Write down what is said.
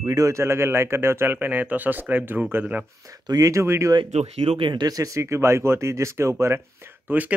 Video अच्छा लगे like कर दो, चैनल पे नए तो सब्सक्राइब जरूर कर देना। तो ये जो वीडियो है जो हीरो की 100 सीसी की बाइक होती है जिसके ऊपर है, तो इसके